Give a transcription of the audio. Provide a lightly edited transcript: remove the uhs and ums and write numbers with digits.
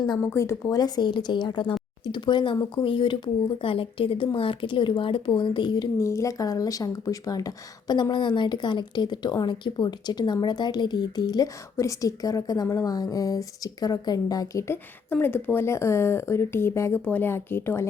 നമുക്ക് ഇതുപോലെ സെയിൽ ചെയ്യാം കേട്ടോ. ഇതുപോലെ നമുക്കും ഈ ഒരു പൂവ് കളക്ട് ചെയ്തിട്ട് മാർക്കറ്റിൽ ഒരുപാട് പോകുന്നത് ഈ ഒരു നീല കളറുള്ള ശംഖുപുഷ്പമാണ് കേട്ടോ. അപ്പോൾ നമ്മൾ നന്നായിട്ട് കളക്ട് ചെയ്തിട്ട് ഉണക്കി പൊടിച്ചിട്ട് നമ്മുടേതായിട്ടുള്ള രീതിയിൽ ഒരു സ്റ്റിക്കറൊക്കെ നമ്മൾ സ്റ്റിക്കറൊക്കെ ഉണ്ടാക്കിയിട്ട് നമ്മളിതുപോലെ ഒരു ടീ ബാഗ് പോലെ ആക്കിയിട്ടോ.